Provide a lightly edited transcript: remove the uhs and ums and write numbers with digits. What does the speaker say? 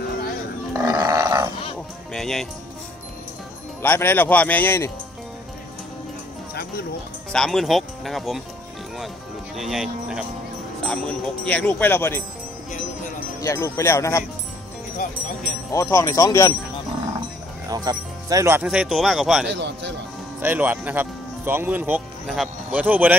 โอ้ แม่ใหญ่ หลายปานใดแล้วพ่อแม่ใหญ่นี่ 36,000 36,000 นะครับผม นี่งัวรุ่นใหญ่ๆ นะครับ 36,000 แยกลูกไปแล้วบ่นี่ แยกลูกไปแล้ว แยกลูกไปแล้วนะครับ มีท้อง 2 เดือน โอ้ ท้องได้ 2 เดือน ครับ เอาครับ ใส่หลอดทั้งใส่ตัวมากกว่าพ่อนี่ ใส่หลอด ใส่หลอด ใส่หลอดนะครับ 26,000 นะครับ เบอร์โทรเบอร์ใด